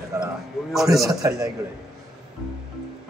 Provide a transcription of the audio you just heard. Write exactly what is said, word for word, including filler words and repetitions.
だからこれじゃ足りないぐらい。